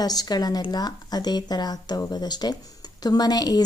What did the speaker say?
ಅಚ್ಚುಗಳನ್ನೆಲ್ಲ ಅದೇ ಥರ ಹಾಕ್ತಾ ಹೋಗೋದಷ್ಟೇ. ತುಂಬಾ.